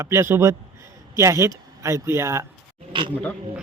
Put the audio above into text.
आपल्यासोबत ते आहेत, ऐकूया. एक मिनिट.